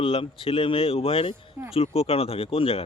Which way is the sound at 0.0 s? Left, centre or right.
Left.